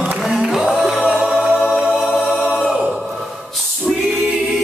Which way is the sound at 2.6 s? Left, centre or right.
Centre.